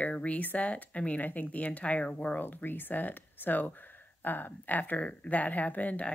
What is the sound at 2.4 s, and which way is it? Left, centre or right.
Speech, left.